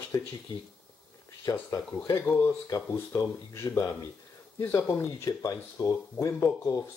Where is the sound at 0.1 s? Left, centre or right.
Left.